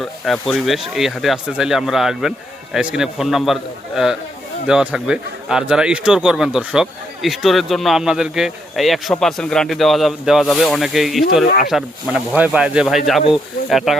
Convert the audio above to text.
পরিবেশ, এই হাটে আসতে চাইলে আপনারা আসবেন, স্ক্রিনে ফোন নাম্বার দেওয়া থাকবে। আর যারা স্টোর করবেন দর্শক, স্টোরের জন্য আপনাদেরকে 100% গ্যারান্টি দেওয়া যাবে। অনেকেই স্টোরে আসার মানে ভয় পায় যে ভাই যাবো, টাকা।